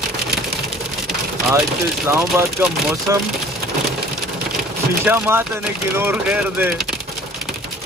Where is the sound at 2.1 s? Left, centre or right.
Centre.